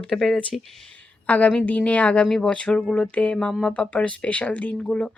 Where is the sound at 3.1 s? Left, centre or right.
Left.